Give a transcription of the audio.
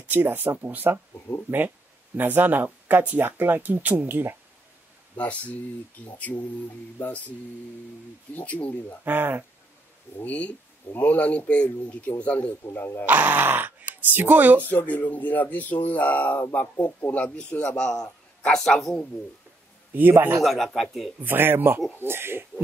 Tshela 100%, mais naza na kati ya clan Kintsungila. Basi Kinchungi, basi Kinchungila. Ah. Oui, omonani mpe elongi ke oza ndeko na ngai. Ah, sikoyo biso bilongi na biso ya bakoko na biso ya bakasavubu yebanaka te. Vraiment.